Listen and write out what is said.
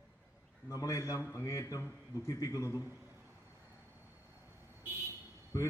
നമ്മളെല്ലാം അങ്ങേയറ്റം ദുഃഖിപ്പിക്കുന്നതും.